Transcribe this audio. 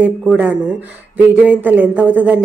కూడాను. వీడియో ఇంత లెంత్ అవుతుందని.